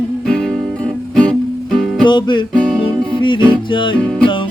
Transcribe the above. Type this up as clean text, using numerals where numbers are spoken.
তবে মন ফিরে চাইতাম।